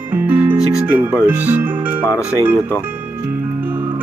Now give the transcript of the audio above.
16 bars para sa inyo to.